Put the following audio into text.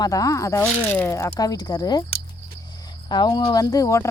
தான், அதாவது அக்கா வீட்டுக்காரு, அவங்க வந்து.